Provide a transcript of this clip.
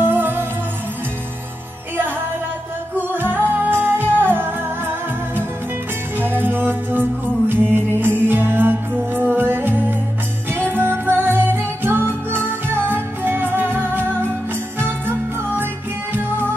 ʻIa hara taku hara, hara nō tōku here iā koe. Tē mamae nei tōku ngākau, nō tō ʻoe kino.